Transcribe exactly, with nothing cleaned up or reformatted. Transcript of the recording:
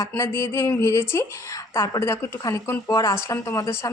ঢাকনা দিয়ে দিয়ে আমি ভেজেছি। তারপরে দেখো একটু খানিকক্ষণ পর আসলাম তোমাদের সামনে।